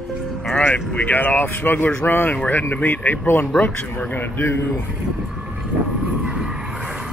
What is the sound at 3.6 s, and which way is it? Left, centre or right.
Speech, left.